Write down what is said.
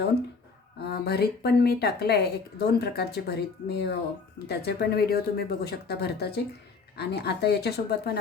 भरीत पण मी टाकलं आहे, एक दोन प्रकारचे भरीत मी, त्याचे पण व्हिडिओ तुम्ही बघू शकता भरताचे. आणि आता याच्यासोबत पण.